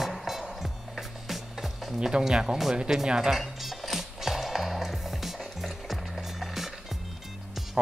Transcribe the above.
Như trong nhà có người hay trên nhà ta?